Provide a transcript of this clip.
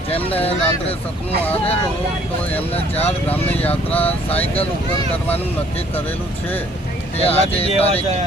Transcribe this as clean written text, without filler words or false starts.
જેમને રાત્રે સપનું આવેલું તો એમને ચાર ધામની યાત્રા સાયકલ ઉપર કરવાનું નક્કી કરેલું છે. તે આજે તારીખ